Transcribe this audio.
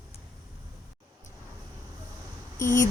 ಈ.